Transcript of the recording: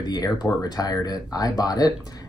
The airport retired it. I bought it.